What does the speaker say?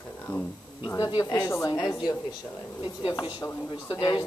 Now. Is that the official language? As the official language. It's the official language. So there is